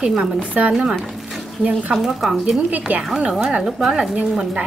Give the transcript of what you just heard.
Khi mà mình sên đó mà nhân không có còn dính cái chảo nữa là lúc đó là nhân mình đã.